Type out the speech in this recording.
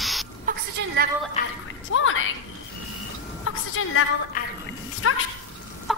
Oxygen level adequate. Warning. Oxygen level adequate. Structure.